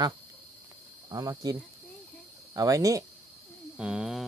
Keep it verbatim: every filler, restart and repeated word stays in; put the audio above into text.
เอา เอามากิน เอาไว้นี่ อืม